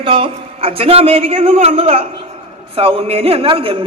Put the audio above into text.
കേട്ടോ. അച്ഛനും അമേരിക്കയിൽ നിന്ന് വന്നതാ. സൗമ്യനും എന്നാൽ.